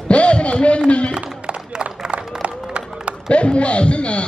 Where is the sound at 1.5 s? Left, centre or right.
Right.